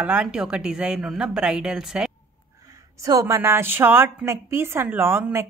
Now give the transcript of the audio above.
అలాంటి ఒక డిజైన్ ఉన్న bridal set. So మన short neck piece and long neck.